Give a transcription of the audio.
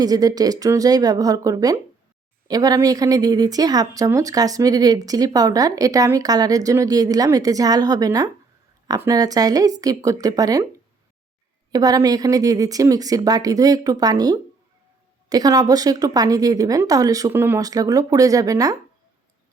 নিজেদের টেস্ট অনুযায়ী ব্যবহার করবেন। এবার আমি এখানে দিয়ে দিচ্ছি হাফ চামচ কাশ্মীরি red chilli powder. এটা আমি কালারের জন্য দিয়ে দিলাম, এতে ঝাল হবে না, আপনারা চাইলে স্কিপ করতে পারেন। এবার আমি এখানে দিয়ে দিচ্ছি মিক্সির বাটি ধুয়ে একটু পানি। তো এখানে অবশ্যই একটু পানি দিয়ে দিবেন, তাহলে শুকনো মশলাগুলো পুড়ে যাবে না।